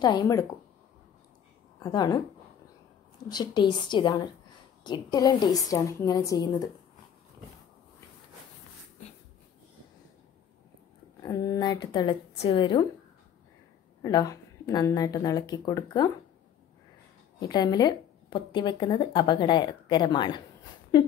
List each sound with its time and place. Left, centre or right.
0.0 s speech: centre
1.8 s speech: centre
3.3 s speech: centre
11.2 s speech: centre
14.0 s speech: centre
17.4 s speech: centre